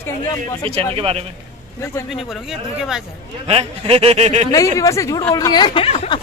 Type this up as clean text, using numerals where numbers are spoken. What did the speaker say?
कहेंगे आप मौसम चैनल के बारे में? मैं कुछ भी नहीं बोलूंगी, ये धोखेबाज है। नहीं, व्यूअर से झूठ बोल रही है।